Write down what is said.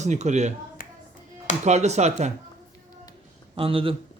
Yukarıya. Yukarıda zaten. Anladım.